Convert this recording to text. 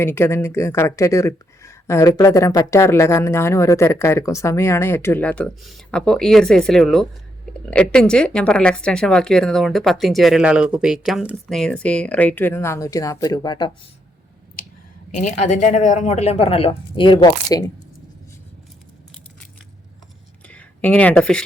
എനിക്കതിന് കറക്റ്റായിട്ട് റിപ്ലൈ തരാൻ പറ്റാറില്ല. കാരണം ഞാനും ഓരോ തിരക്കായിരിക്കും, സമയമാണ് ഏറ്റവും ഇല്ലാത്തത്. അപ്പോൾ ഈ ഒരു സൈസിലേ ഉള്ളൂ. 8 ഇഞ്ച് ഞാൻ പറഞ്ഞ എക്സ്റ്റൻഷൻ ബാക്കി വരുന്നത് കൊണ്ട് 10 ഇഞ്ച് വരെയുള്ള ആളുകൾക്ക് ഉപയോഗിക്കാം. റേറ്റ് വരുന്നത് 440 രൂപ കേട്ടോ. ഇനി അതിന്റെ തന്നെ വേറെ മോഡൽ ഞാൻ പറഞ്ഞല്ലോ, ഈ ഒരു ബോക്സ് ചെയിൻ എങ്ങനെയാണ് കേട്ടോ. ഫിഷ്.